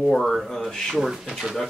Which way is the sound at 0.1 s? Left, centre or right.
Centre.